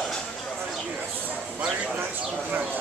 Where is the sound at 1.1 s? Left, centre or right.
Right.